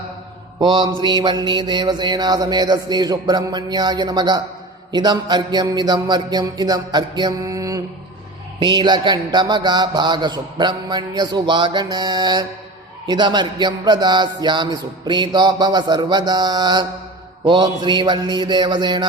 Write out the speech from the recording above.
ஓம் ஸ்ரீ வள்ளி தேவசேனா சமேத ஸ்ரீ சுப்பிரமணியாய நமக. இதம் அர்க்யம் இதம் அர்க்யம் இதம் அர்க்யம். நீலகண்டமகா பாக சுப்பிரமணிய சுவாகன இதமர்க்யம் பிரதாஸ்யாமி சுப்ரீதோ பவ சர்வதா. ஓம் ஸ்ரீ வள்ளி தேவசேனா.